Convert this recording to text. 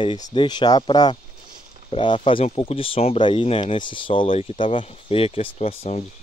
Deixar pra fazer um pouco de sombra aí, né, nesse solo aí que tava feia aqui a situação de